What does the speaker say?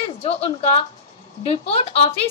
जो उनका depot office.